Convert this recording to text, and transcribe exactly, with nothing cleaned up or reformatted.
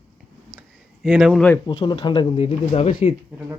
এ নামুল ভাই, প্রচণ্ড ঠান্ডা কিন্তু, এটিতে যাবে শীত।